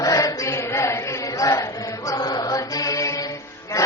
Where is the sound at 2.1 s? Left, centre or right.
Left.